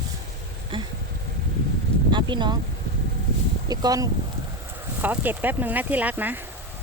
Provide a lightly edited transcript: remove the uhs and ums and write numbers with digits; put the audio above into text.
อ่ะ อ่ะพี่น้อง พี่กรณ์ ขอเก็บแป๊บหนึ่งนะที่รักนะ